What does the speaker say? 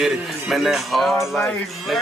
Man, that hard life.